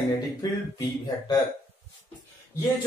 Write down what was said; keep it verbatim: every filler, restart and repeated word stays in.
Magnetic field B vector. ये जो।